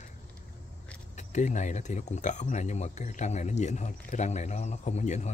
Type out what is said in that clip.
Cái này đó thì nó cũng cỡ này, nhưng mà cái răng này nó nhuyễn hơn, cái răng này nó không có nhuyễn hơn.